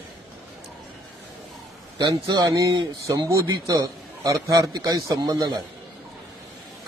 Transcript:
त्यांचं आणि संबोधीचं अर्थार्थी काही संबंध नाही.